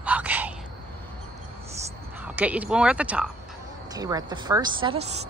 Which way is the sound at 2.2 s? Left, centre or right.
Centre.